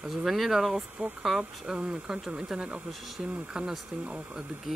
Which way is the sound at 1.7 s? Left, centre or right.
Centre.